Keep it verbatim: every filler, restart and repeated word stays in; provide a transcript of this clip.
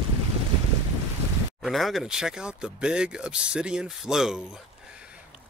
We're now gonna check out the big obsidian flow.